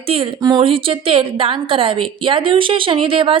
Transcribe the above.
मोहरीचे तेल दान करावे. या दिवशी शनिदेवास.